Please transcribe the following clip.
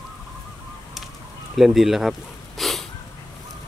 เล่นดินแล้วครับ